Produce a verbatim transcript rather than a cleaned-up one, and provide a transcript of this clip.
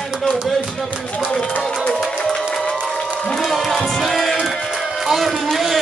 Innovation up in this motherfucker. You know what I'm saying? R B A.